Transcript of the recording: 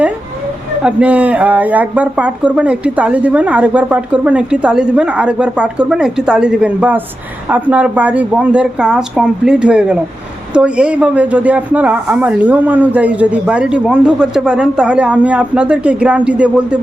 আপনি একবার পাঠ করবেন, একটি তালি দিবেন, আরেকবার পাঠ করবেন, একটি তালি দিবেন, আরেকবার পাঠ করবেন, একটি তালি দিবেন, বাস আপনার বাড়ি বন্ধের কাজ কমপ্লিট হয়ে গেল। তো এইভাবে যদি আপনারা আমার নিয়ম অনুযায়ী যদি বাড়িটি বন্ধ করতে পারেন, তাহলে আমি আপনাদেরকে গ্যারান্টি দিয়ে বলতে